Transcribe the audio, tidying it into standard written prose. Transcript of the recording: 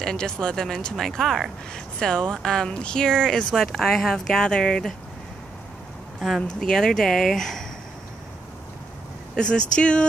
And just load them into my car. So here is what I have gathered the other day. This was two